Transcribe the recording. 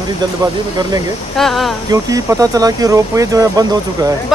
थोड़ी जल्दबाजी में कर लेंगे। क्योंकि पता चला कि रोपवे जो है बंद हो चुका है।